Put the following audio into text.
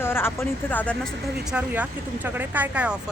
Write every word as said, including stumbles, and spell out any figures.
तर आपण इथे दादांना सुद्धा विचारूया की तुमच्याकडे काय काय ऑफर.